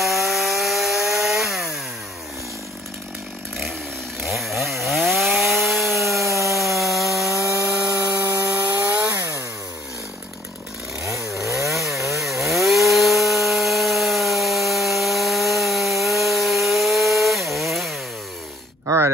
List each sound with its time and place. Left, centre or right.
0.0 s wood: centre
4.2 s chainsaw: centre
6.2 s wood: right
6.8 s rub: centre
7.3 s sawing: right
8.0 s a sound: right
8.3 s sawing: right
8.5 s chainsaw: right
11.6 s chainsaw: centre
18.9 s a sound: right